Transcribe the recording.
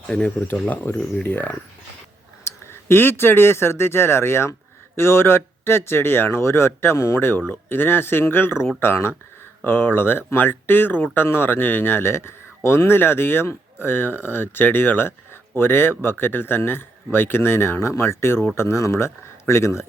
അതിനെക്കുറിച്ചുള്ള ഒരു വീഡിയോ ആണ്. ഈ ചെടിയെ ശ്രദ്ധിച്ചാൽ അറിയാം, ഇത് ഒരൊറ്റ ചെടിയാണ്, ഒരൊറ്റ മൂടേ ഉള്ളൂ. ഇതിന് സിംഗിൾ റൂട്ടാണ് ഉള്ളത്. മൾട്ടി റൂട്ടെന്ന് പറഞ്ഞു കഴിഞ്ഞാൽ ഒന്നിലധികം ചെടികൾ ഒരേ ബക്കറ്റിൽ തന്നെ വയ്ക്കുന്നതിനാണ് മൾട്ടി റൂട്ടെന്ന് നമ്മൾ വിളിക്കുന്നത്.